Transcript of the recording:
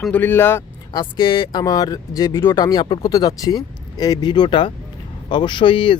আলহামদুলিল্লাহ, আজকে আমার যে ভিডিওটা আমি আপলোড করতে যাচ্ছি, এই ভিডিওটা অবশ্যই।